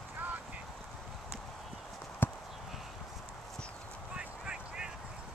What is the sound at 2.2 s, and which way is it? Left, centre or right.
Clip-clop, left.